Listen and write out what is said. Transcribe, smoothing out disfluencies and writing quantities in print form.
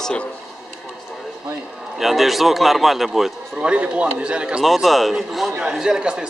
Я надеюсь, звук нормальный будет. Провалили план, не взяли кострец. Ну да. Не взяли кострец.